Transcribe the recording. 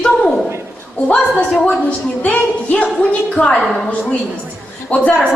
Тому у вас на сьогоднішній день є унікальна можливість. От зараз.